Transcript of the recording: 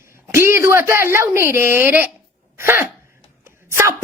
ပြည်သူအတွက် လုပ်နေတယ်တဲ့။ ဟမ်။ စောက်